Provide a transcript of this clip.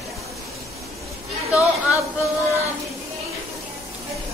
तो अब।